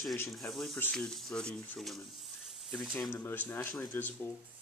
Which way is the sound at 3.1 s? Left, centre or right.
Left.